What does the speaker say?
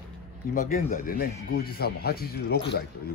今現在でね、宮司さんも86代という。